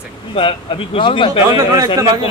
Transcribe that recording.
अभी कुछ दिन पहले सर ने आपको।